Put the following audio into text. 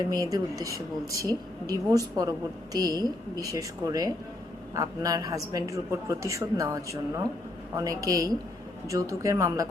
মেয়েদের উদ্দেশ্যে বলছি, ডিভোর্স পরবর্তী বিশেষ করে আপনার হাজব্যান্ডের উপর প্রতিশোধ নেওয়ার জন্য অনেকেই যৌতুকের মামলা।